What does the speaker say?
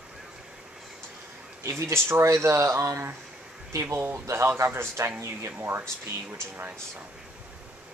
If you destroy the people, the helicopters attacking you, you get more XP, which is nice. So.